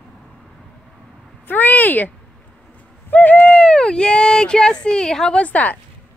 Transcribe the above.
3! Woohoo! Yay, Jesse! How was that?